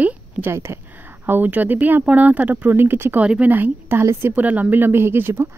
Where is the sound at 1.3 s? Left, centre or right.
Right.